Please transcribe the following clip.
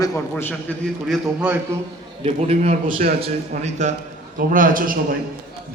কর্পোরেশনকে দিয়ে করিয়ে, তোমরা একটু, ডেপুটি মেয়র বসে আছে, অনিতা, তোমরা আছো সবাই।